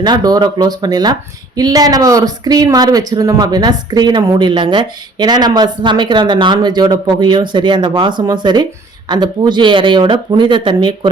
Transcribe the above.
டோரை க்ளோஸ் பண்ணிடலாம். இல்லை நம்ம ஒரு ஸ்க்ரீன் மாதிரி வச்சுருந்தோம் அப்படின்னா ஸ்க்ரீனை மூடிடலாங்க. ஏன்னா நம்ம சமைக்கிற அந்த நான்வெஜ்ஜோட புகையும் சரி, அந்த வாசமும் சரி, அந்த பூஜை அறையோட புனித தன்மையை.